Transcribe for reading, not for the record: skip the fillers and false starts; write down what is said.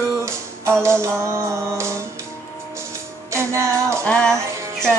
All along. And now I try.